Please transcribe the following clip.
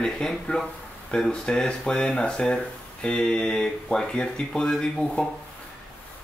Ejemplo, pero ustedes pueden hacer cualquier tipo de dibujo.